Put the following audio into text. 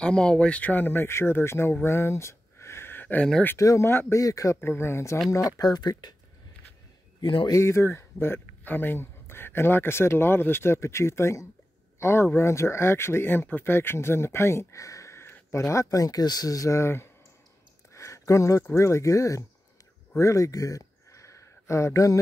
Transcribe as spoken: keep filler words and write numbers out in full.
I'm always trying to make sure there's no runs, and there still might be a couple of runs. I'm not perfect, you know, either, but I mean, and like I said, a lot of the stuff that you think are runs are actually imperfections in the paint. But I think this is uh, gonna look really good, really good. Uh, I've done